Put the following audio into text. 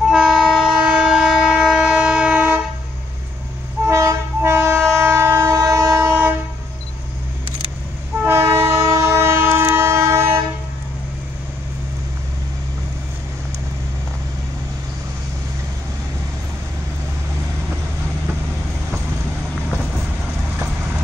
(no speech)